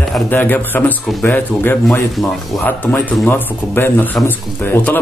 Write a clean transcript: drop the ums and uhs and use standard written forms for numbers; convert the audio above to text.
الساحر ده جاب 5 كوبايات وجاب مية نار، وحط مية النار في كوباية من الخمس كوبايات، وطلب.